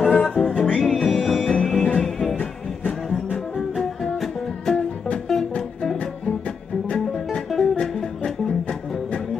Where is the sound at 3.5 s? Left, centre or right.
Centre.